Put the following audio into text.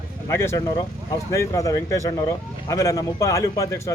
ನಾಗೇಶ್ ಅಣ್ಣವರು, ಅವ್ರ ಸ್ನೇಹಿತರಾದ ವೆಂಕಟೇಶ್ ಅಣ್ಣವರು, ಆಮೇಲೆ ನಮ್ಮ ಹಾಲಿ ಉಪಾಧ್ಯಕ್ಷ.